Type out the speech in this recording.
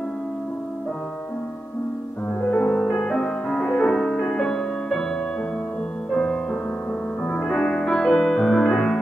(no speech)